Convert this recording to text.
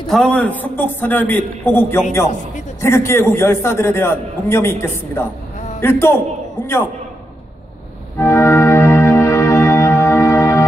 다음은 순국선열 및 호국 영령, 태극기 애국 열사들에 대한 묵념이 있겠습니다. 일동 묵념.